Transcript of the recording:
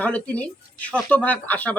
তাহলে তিনি শতভাগ আশাবাদী।